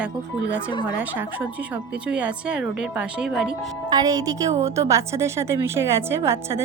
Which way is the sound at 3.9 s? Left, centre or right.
Centre.